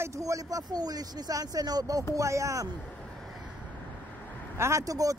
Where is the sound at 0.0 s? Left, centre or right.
Right.